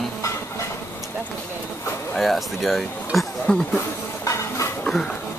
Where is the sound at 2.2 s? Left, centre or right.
Centre.